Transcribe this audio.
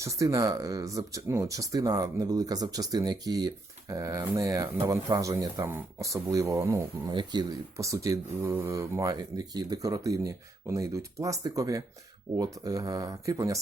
Ну, частина невелика запчастин, які не навантажені там особливо, ну, які по суті які декоративні, вони йдуть пластикові. От, кріплення.